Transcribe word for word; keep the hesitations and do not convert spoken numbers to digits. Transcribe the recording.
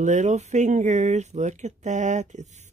Little fingers, look at that. It's